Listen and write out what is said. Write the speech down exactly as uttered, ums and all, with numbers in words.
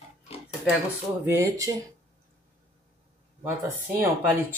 Você pega o sorvete, bota assim, ó, o palitinho.